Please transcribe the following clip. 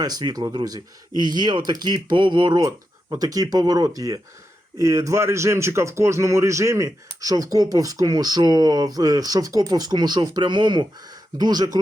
Світло, друзі. І є отакий поворот. Отакий поворот є. І два режимчика в кожному режимі, що в коповському, що в прямому. Дуже круто.